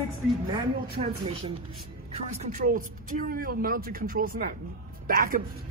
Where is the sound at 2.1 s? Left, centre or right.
Right.